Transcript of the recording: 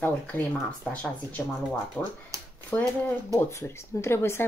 Ori crema asta, așa zicem, aluatul, fără boțuri. Nu trebuie să